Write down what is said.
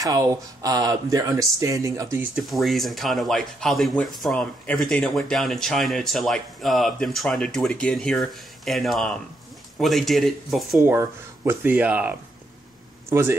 How their understanding of these debris and kind of like how they went from everything that went down in China to like them trying to do it again here. And well, they did it before with the was it?